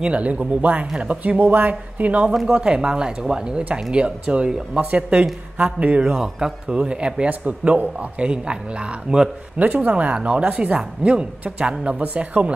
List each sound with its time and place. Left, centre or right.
0.0 s speech: right
2.5 s speech: right
7.2 s speech: right
9.6 s speech: right
12.0 s speech: right